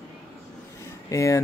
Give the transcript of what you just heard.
And